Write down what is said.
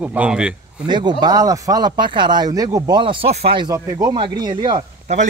Vamos ver. O Nego Bala fala pra caralho. O Nego Bola só faz, ó. Pegou o magrinho ali, ó. Tava